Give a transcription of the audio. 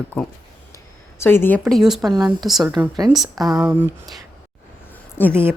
இருக்கும். ஸோ இது எப்படி யூஸ் பண்ணலான்ட்டு சொல்கிறேன் ஃப்ரெண்ட்ஸ். இது.